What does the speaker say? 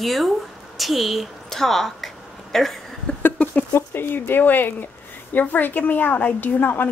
UTTalk. What are you doing? You're freaking me out. I do not want to.